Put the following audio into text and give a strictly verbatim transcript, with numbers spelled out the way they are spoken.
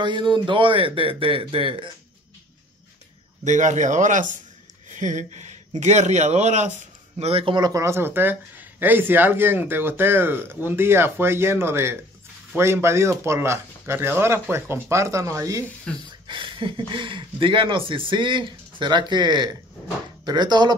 Inundó de, de, de, de, de garriadoras, guerreadoras, no sé cómo lo conoce usted. Hey, si alguien de ustedes un día fue lleno de, fue invadido por las garriadoras, pues compártanos allí. Díganos si sí, será que... Pero esto solo